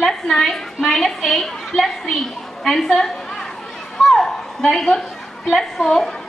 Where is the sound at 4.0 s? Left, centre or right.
Centre.